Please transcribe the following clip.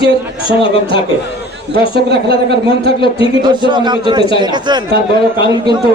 সমাগম থাকে। দর্শকরা খেলা দেখার মন থাকলেও টিকিটের জন্য অনেকে যেতে চায় না। তার বড় কারণ কিন্তু।